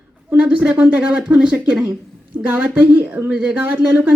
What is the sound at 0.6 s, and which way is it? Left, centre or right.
Speech, centre.